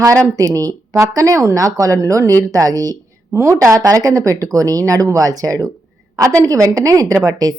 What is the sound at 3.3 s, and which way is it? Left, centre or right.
A woman's voice, right.